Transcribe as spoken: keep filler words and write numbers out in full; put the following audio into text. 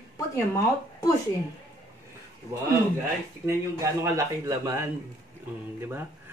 Put in your mouth, push in. Wow, guys. Tignan nyo gaano kalaki yung laman. Mm, di ba?